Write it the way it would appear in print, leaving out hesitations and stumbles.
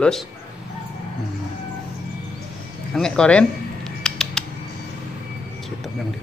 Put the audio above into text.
Terus. Angek koren. Situ yang di.